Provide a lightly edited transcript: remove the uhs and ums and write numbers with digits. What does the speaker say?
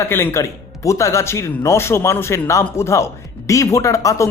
কেলেঙ্কারি, পোতাগাছির 900 মানুষের নাম উধাও, ডি ভোটার আতঙ্ক।